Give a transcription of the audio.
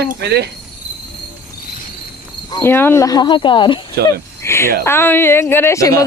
ইয়াল্লাহ, হাহাকার। চলেন। আমি একবারে সে।